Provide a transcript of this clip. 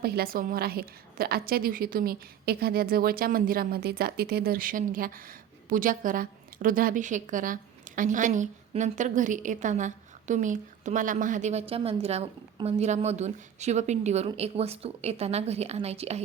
पहिला सोमवार आहे, तर आजच्या दिवशी तुम्ही एखाद्या जवळच्या मंदिरामध्ये जा, तिथे दर्शन घ्या, पूजा करा, रुद्राभिषेक करा आणि नंतर घरी येताना तुम्हाला महादेवाच्या मंदिरामधून शिवपिंडीवरून एक वस्तू येताना घरी आणायची आहे.